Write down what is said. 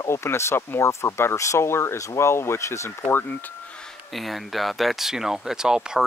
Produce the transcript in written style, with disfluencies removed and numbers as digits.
Open us up more for better solar as well, which is important. And that's, you know, that's all part.